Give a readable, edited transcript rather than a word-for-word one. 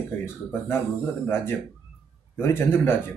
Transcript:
లెక్క వేసుకో. 14 రోజులు అతని రాజ్యం. ఎవరి? చంద్రుని రాజ్యం.